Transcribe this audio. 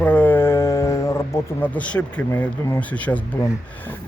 Работу над ошибками. Я думаю, сейчас будем.